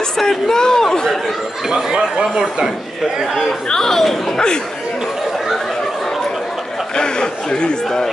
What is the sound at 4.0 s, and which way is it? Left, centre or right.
Speech, centre.